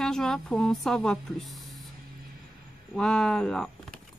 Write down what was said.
Juin pour en savoir plus. Voilà.